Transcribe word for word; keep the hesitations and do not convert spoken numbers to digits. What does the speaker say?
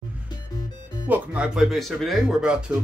Welcome to I Play Bass Every Day. We're about to